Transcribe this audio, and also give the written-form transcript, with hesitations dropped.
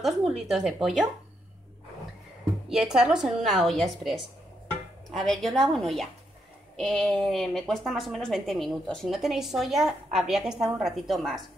Dos muslitos de pollo y echarlos en una olla express. A ver, yo lo hago en olla. Me cuesta más o menos 20 minutos. Si no tenéis olla, habría que estar un ratito más.